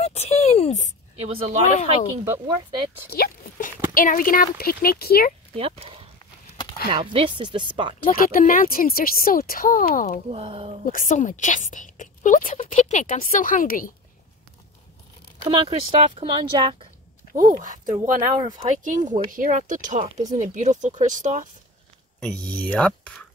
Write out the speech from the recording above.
Mountains! It was a lot of hiking, but worth it. Yep. And are we gonna have a picnic here? Yep. Now this is the spot. Look at the mountains. They're so tall. Whoa. Looks so majestic. Well, let's have a picnic. I'm so hungry. Come on, Kristoff. Come on, Jack. Ooh, after 1 hour of hiking, we're here at the top. Isn't it beautiful, Kristoff? Yep.